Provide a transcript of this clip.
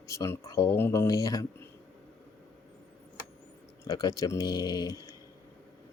ส่วนโค้งตรงนี้ครับ แล้วก็จะมี